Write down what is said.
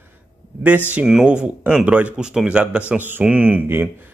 deste novo Android customizado da Samsung.